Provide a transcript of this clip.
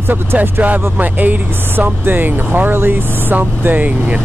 Up the test drive of my 80-something Harley something.